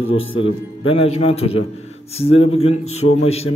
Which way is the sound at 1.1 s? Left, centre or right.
Left.